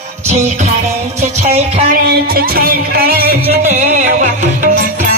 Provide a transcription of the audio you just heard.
छै खड़े छै, छै खड़े छै, छै खड़े छै देवा।